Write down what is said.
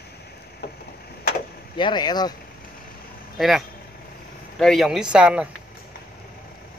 Giá rẻ thôi. Đây nè. Đây là dòng Nissan nè.